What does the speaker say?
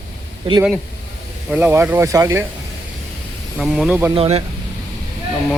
ಇರಲಿ ಬನ್ನಿ, ಎಲ್ಲ ವಾಟರ್ ವಾಶ್ ಆಗಲಿ. ನಮ್ಮ ಮನು ಬಂದವನೇ ನಮ್ಮ.